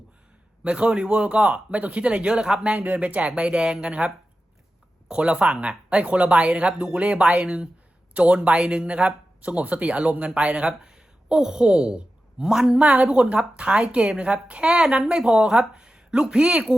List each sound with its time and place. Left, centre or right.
0.6 s speech: right
2.7 s speech: right; by 12.8 s centre
12.8 s speech: right